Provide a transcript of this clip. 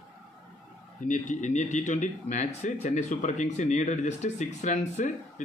In a T20 match, Chennai Super Kings needed just 6 runs.